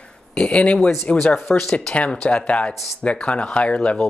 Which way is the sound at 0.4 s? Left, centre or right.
Left.